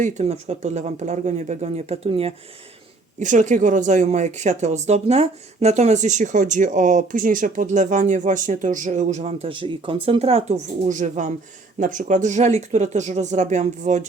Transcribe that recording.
I tym na przykład podlewam pelargonie, begonie, petunie i wszelkiego rodzaju moje kwiaty ozdobne. Natomiast jeśli chodzi o późniejsze podlewanie właśnie, to już używam też i koncentratów, używam na przykład żeli, które też rozrabiam w wodzie.